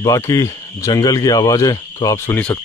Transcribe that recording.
बाकी जंगल की आवाज़ें तो आप सुन ही सकते।